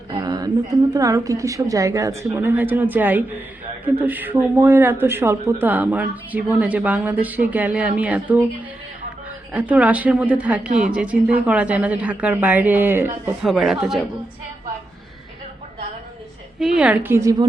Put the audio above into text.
নতুন নতুন আরও কী কী সব জায়গা আছে, মনে হয় যেন যাই, কিন্তু সময়ের এত স্বল্পতা আমার জীবনে যে বাংলাদেশে গেলে আমি এত এত রাশের মধ্যে থাকি যে চিন্তাই করা যায় না যে ঢাকার বাইরে কোথাও বেড়াতে যাব। এই আর কি জীবন।